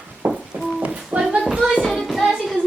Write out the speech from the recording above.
Ой, матуся, ріднесенька.